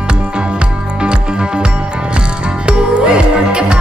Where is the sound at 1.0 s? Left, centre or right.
Right.